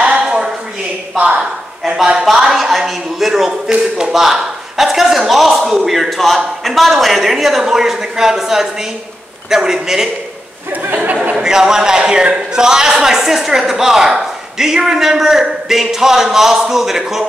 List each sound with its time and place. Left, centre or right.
0.0 s a sound: centre
1.1 s speech: right
2.1 s a woman's voice: centre
10.7 s speech: right
11.3 s a woman's voice: centre